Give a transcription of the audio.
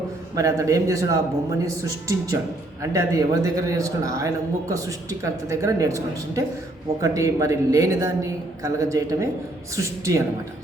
మరి అతడు ఏం చేశాడు? ఆ బొమ్మని సృష్టించాడు. అంటే అది ఎవరి దగ్గర నేర్చుకున్నాడు? ఆయన ఇంకొక సృష్టికర్త దగ్గర నేర్చుకున్నాడు. అంటే ఒకటి మరి లేని దాన్ని కలగజేయటమే సృష్టి అనమాట.